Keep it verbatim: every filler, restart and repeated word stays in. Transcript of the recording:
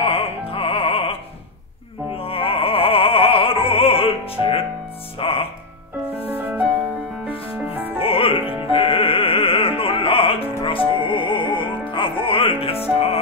La dolcezza. Vol d'inverno la grassota, vol d'estate.